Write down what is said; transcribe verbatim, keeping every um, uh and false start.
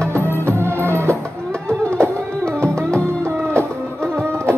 (no speech)